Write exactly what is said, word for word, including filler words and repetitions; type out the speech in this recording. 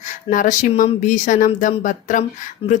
நரசிம்மம் பீஷணம் தம் பத்ரம்.